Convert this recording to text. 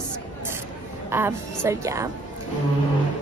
So yeah.